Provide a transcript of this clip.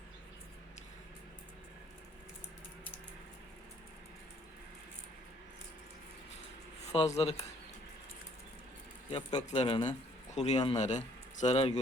Fazlalık yapraklarını, kuruyanları, zarar